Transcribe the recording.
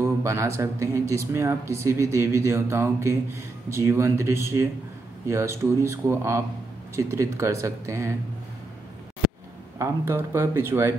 बना सकते हैं, जिसमें आप किसी भी देवी देवताओं के जीवन दृश्य या स्टोरीज़ को आप चित्रित कर सकते हैं। आमतौर पर पिछवाई।